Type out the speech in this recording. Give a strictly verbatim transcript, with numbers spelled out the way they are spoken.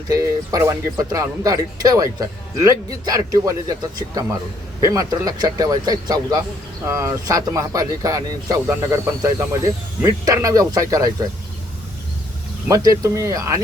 ते परवानगी पत्र आणून गाडीत ठेवायचं आहे. लगेच आर टी ओवाले देतात शिक्का मारून. हे मात्र लक्षात ठेवायचं आहे. चौदा अं, सात महापालिका आणि चौदा नगरपंचायतामध्ये मीटरना व्यवसाय करायचा आहे. मग ते तुम्ही आणि.